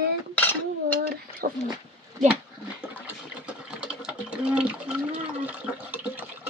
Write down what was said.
بیا.